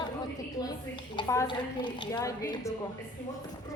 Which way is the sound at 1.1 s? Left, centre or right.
Centre.